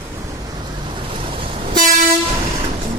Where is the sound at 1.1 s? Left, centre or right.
Right.